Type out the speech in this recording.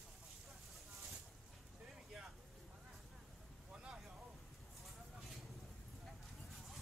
啥物物件？丸仔。